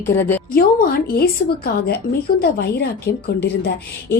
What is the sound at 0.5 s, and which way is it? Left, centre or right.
A woman's voice, left.